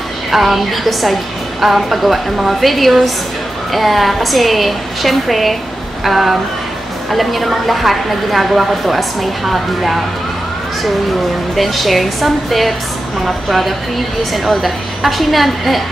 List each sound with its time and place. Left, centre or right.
0.3 s a woman's voice: centre
11.5 s a woman's voice: centre